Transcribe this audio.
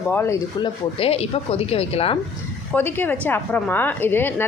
பால் இதுக்குள்ளே போட்டு இப்போ கொதிக்க வைக்கலாம். கொதிக்க வச்ச அப்புறமா இது.